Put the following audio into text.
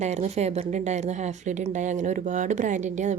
ഉണ്ടായിരുന്നു, ഫേബറിന്റെ ഉണ്ടായിരുന്നു, ഹാഫ്ലിയുടെ ഉണ്ടായി, അങ്ങനെ ഒരുപാട് ബ്രാൻഡിന്റെ.